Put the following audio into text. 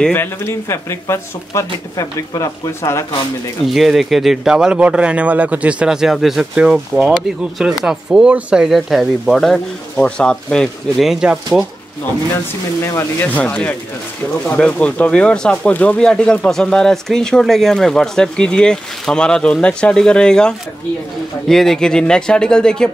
वेलवलिन fabric पर, super hit fabric पर आपको ये सारा काम मिलेगा। ये देखिए जी, डबल बॉर्डर रहने वाला है कुछ इस तरह से आप देख सकते हो। बहुत ही खूबसूरत सा 4 sided heavy border और साथ में रेंज आपको नॉमिनल सी मिलने वाली है सारे आर्टिकल्स। बिल्कुल। तो व्यूअर्स आपको जो भी आर्टिकल पसंद आ रहा है स्क्रीनशॉट लेके हमें व्हाट्सएप कीजिए। हमारा जो नेक्स्ट आर्टिकल रहेगा, ये देखिए जी, नेक्स्ट आर्टिकल देखिए।